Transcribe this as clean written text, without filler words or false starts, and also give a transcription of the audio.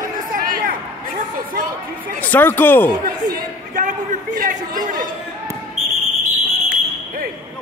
Circle, circle, Circle. You gotta move your feet as you're doing it. Hey.